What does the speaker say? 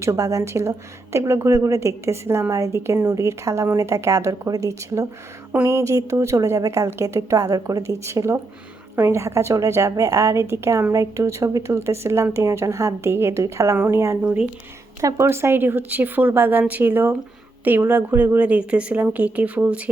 বাগান ছিল, তো এগুলো ঘুরে ঘুরে দেখতেছিলাম। আর এদিকে নুরির খালামণি তাকে আদর করে দিচ্ছিল, উনি যেহেতু চলে যাবে কালকে, তো একটু আদর করে দিচ্ছিল, উনি ঢাকা চলে যাবে। আর এদিকে আমরা একটু ছবি তুলতেছিলাম তিনজন হাত দিয়ে, দুই খালামণি আর নুরি। তারপর সাইডে হচ্ছে ফুল বাগান ছিল, তো এগুলো ঘুরে ঘুরে দেখতেছিলাম কি কি ফুল ছিল।